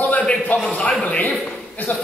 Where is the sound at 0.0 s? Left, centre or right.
Left.